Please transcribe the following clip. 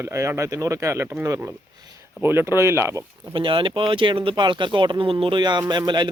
2800ഒക്കെ ലിറ്ററിന് വരുന്നത്. അപ്പോൾ 1 ലിറ്റർ ലാഭം. അപ്പോൾ ഞാനിപ്പോൾ ചെയ്യണത് ഇപ്പോൾ ആൾക്കാർക്ക് ഓർഡറിന് 300 gram ml.